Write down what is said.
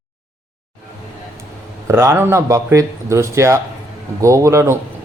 రానున్న బక్రీద్ దృష్ట్యా గోవులను.